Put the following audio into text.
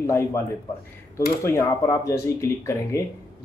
Live wallpaper. तो दोस्तों यहाँ पर आप जैसे ही क्लिक करेंगे,